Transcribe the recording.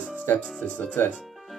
Steps to Success.